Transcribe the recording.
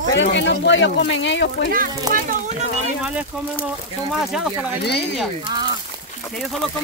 Pero es que no pollo comen ellos, pues. Cuando uno los animales comen, son más aseados que la gallina india. Que ellos solo comen.